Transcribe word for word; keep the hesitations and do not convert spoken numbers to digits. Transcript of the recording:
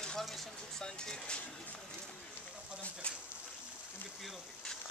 Information book सांगते। पदम चक्र उनके पैरों पे।